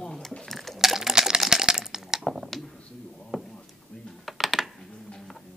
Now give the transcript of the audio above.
It's a beautiful city with a lot of want to clean. You go in there and.